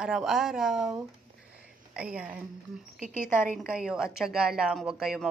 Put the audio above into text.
Araw-araw. Ayan. Kikita rin kayo at tiyaga lang, huwag kayo.